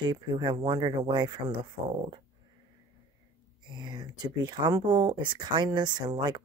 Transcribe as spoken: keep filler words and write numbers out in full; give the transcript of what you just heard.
Sheep who have wandered away from the fold. And to be humble is kindness and like.